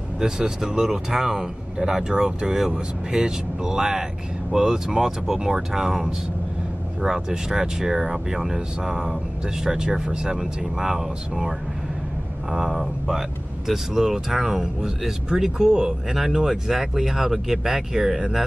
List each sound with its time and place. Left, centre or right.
0.2 s speech: centre
10.8 s speech: centre
12.7 s speech: centre
13.7 s speech: centre